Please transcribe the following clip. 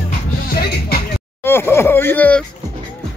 Oh, yes.